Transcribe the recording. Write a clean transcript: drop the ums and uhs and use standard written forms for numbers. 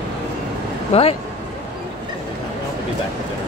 What? I'll be back for dinner.